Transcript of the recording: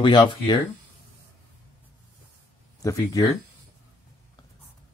We have here the figure.